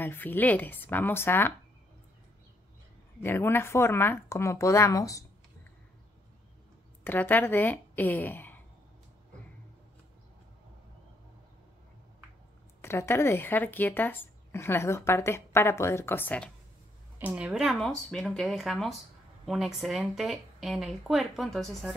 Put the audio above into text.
Alfileres. Vamos a, de alguna forma, como podamos, tratar de dejar quietas las dos partes para poder coser. Enhebramos, vieron que dejamos un excedente en el cuerpo, entonces ahora